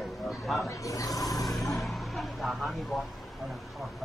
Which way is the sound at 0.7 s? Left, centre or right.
Left.